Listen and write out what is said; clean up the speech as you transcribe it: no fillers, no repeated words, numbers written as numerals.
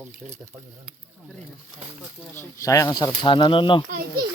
Sayang, ang sarap sana nun, no?